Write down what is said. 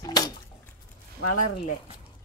வளரல.